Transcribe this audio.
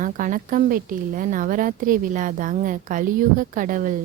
கணக்கம்பட்டியில் நவராத்திரி விழா தாங்க. கலியுக கடவுள்.